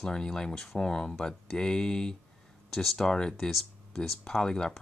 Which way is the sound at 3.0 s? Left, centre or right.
Centre.